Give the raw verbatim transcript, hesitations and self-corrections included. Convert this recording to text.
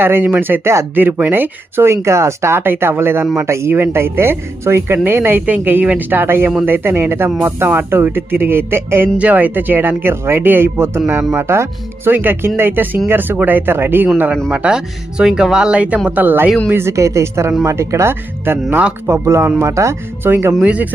Arrangements అయితే అద్దిరిపోయినాయి. So ఇంకా start అయితే అవ్వలేదన్నమాట ఈవెంట్ అయితే. సో ఇక్కడ నేనైతే ఇంకా ఈవెంట్ స్టార్ట్ అయ్యే ముందు అయితే నేనైతే మొత్తం అటు ఇటు తిరిగి అయితే ఎంజాయ్ అయితే చేయడానికి రెడీ అయిపోతున్నా అనమాట. సో ఇంకా కింద అయితే సింగర్స్ కూడా అయితే రెడీగా ఉన్నారనమాట. సో ఇంకా వాళ్ళైతే మొత్తం లైవ్ మ్యూజిక్ అయితే ఇస్తారనమాట ఇక్కడ ద నాక్ పబ్లో అనమాట. సో ఇంకా మ్యూజిక్.